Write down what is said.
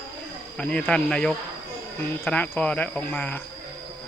วันนี้ท่านนายก คณะก็ได้ออกมา